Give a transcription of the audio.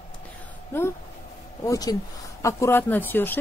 Ну, очень аккуратно все.